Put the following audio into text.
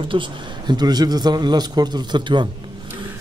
And to receive the last quarter of 31.